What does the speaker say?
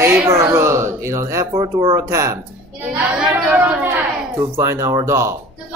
Neighborhood in an effort or attempt In an effort or attempt to find our dog.